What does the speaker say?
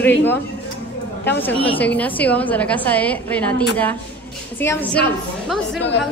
Rico. Estamos en José Ignacio y vamos a la casa de Renatita. Así que vamos a hacer un house.